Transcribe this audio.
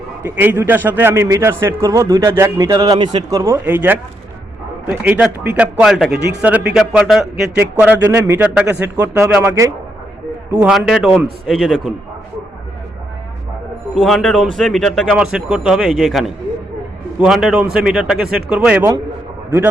তো এই দুইটার সাথে আমি মিটার সেট করব, দুইটা জ্যাক মিটারের আমি সেট করব, এই জ্যাক। তো এইটা pick up কয়েলটাকে, জিক্সারের pick up কয়েলটাকে check করার জন্য মিটারটাকে সেট করতে হবে আমাকে 200 ওমস। এই যে দেখুন 200 ওমসে মিটারটাকে আমার সেট করতে হবে। এই যে এখানে 200 ওমসে মিটারটাকে সেট করব এবং দুইটা।